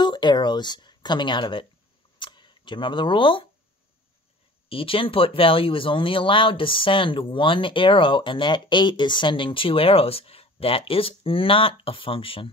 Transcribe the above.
arrows coming out of it. Do you remember the rule? Each input value is only allowed to send one arrow, and that 8 is sending two arrows. That is not a function.